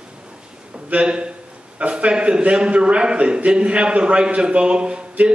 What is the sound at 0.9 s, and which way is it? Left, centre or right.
A man's voice, right.